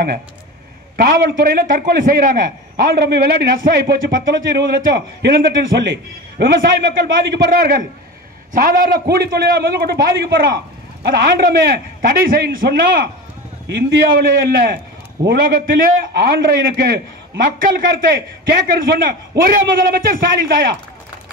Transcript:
காவல்துறையில தற்கொலை செய்யறாங்க. ஆள் ரம்மி விளையாடி நஷ்டம் ஆகி போச்சு, 10 லட்சம் 20 லட்சம் இழந்துட்டுன்னு சொல்லி விவசாய மக்கள் பாதிக்கப்படுறார்கள். சாதாரண கூலி தொழிலாளர் முதல் கொண்டு பாதிக்கப்படுறான். அது ஆண்ட்ரமே தடை செய்யணும்னு சொன்னா இந்தியாவிலே இல்ல உலகத்திலே ஆண்ட்ரைனுக்கு மக்கள் கருத்தை கேட்கறன்னு சொன்ன ஒரே முதலமைச்சர் ஸ்டாலின் தாயா.